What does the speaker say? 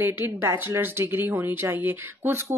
Related bachelor's degree होनी चाहिए। कुछ।